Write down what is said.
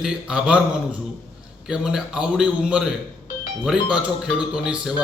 આભાર માનું છું કે મને આવડી ઉંમરે વળી પાછો ખેડૂતોની સેવા.